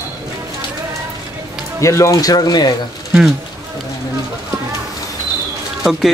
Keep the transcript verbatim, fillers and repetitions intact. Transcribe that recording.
ये long shrug में आएगा। हम्म ओके।